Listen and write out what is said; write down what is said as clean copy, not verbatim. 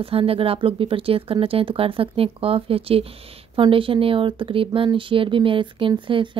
पसंद है। अगर आप लोग भी परचेज़ करना चाहें तो कर सकते हैं। काफ़ी अच्छी फाउंडेशन है और तकरीबन शेड भी मेरे स्किन से।